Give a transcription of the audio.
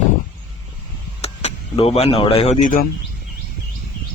ડોબા નવડાઈ હો દીધો ને.